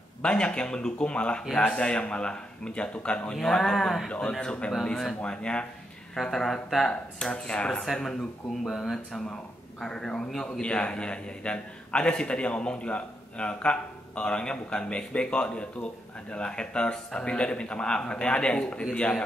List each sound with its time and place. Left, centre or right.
0.2 s a man's voice: left
3.3 s a man's voice: centre
6.3 s speech: centre
6.9 s a man's voice: left
7.9 s speech: centre
8.6 s speech: centre
9.3 s a man's voice: centre